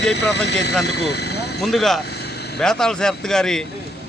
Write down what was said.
జయప్రదం చేసినందుకు ముందుగా బేతాళ శరత్ గారి.